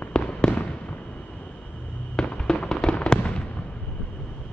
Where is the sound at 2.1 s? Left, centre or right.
Left.